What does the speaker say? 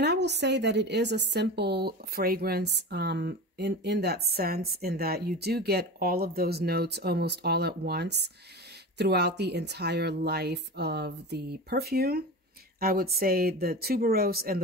And I will say that it is a simple fragrance in that sense, in that you do get all of those notes almost all at once throughout the entire life of the perfume. I would say the tuberose and the